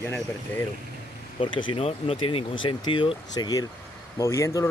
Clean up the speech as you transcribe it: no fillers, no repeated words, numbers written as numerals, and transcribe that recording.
En el vertedero, porque si no, no tiene ningún sentido seguir moviéndolo.